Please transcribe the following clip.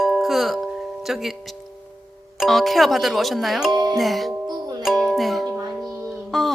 그 저기 케어 받으러 오셨나요? 네. 목 부분에 네. 털이 많이.